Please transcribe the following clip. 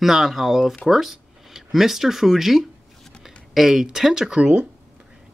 Non-holo, of course. Mr. Fuji, a Tentacruel,